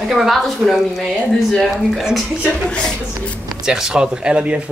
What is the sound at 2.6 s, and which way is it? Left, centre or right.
Speech, centre.